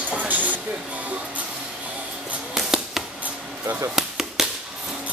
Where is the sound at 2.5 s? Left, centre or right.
Centre.